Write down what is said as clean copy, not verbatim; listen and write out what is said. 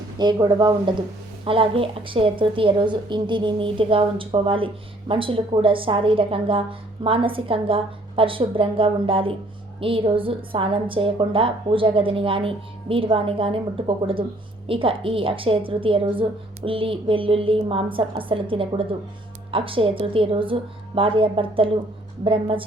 ఏ గొడవ ఉండదు. అలాగే అక్షయ తృతీయ రోజు ఇంటిని నీట్గా ఉంచుకోవాలి. మనుషులు కూడా శారీరకంగా, మానసికంగా పరిశుభ్రంగా ఉండాలి. ఈరోజు స్నానం చేయకుండా పూజా గదిని కానీ బీరువాని కానీ ముట్టుకోకూడదు. ఇక ఈ అక్షయ తృతీయ రోజు ఉల్లి, వెల్లుల్లి, మాంసం అస్సలు తినకూడదు. అక్షయ తృతీయ రోజు భార్యాభర్తలు బ్రహ్మచర్యం.